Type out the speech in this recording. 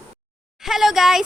Hello guys.